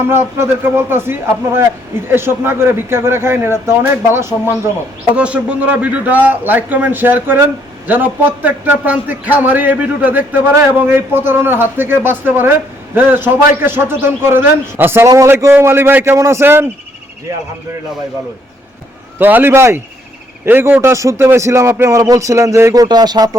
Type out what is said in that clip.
আমরা আপনাদেরকে বলতাছি, আপনারা এসব না করে ভিক্ষা করে খাইন, এটা তো অনেক ভালো সম্মানজনক। দর্শক বন্ধুরা, ভিডিওটা like comment share করেন, যেন প্রত্যেকটা প্রান্তিক খামারি এই ভিডিওটা দেখতে পারে এবং এই প্রতারণার হাত থেকে বাঁচতে পারে, যে সবাইকে সচেতন করে দেন। আসসালামু আলাইকুম আলী ভাই, কেমন আছেন? জি আলহামদুলিল্লাহ ভাই, ভালোই। তো আলী ভাই, এই গরুটা শুনতে পাইছিলাম, আপনি আমার বলছিলেন যে এই গরুটা 7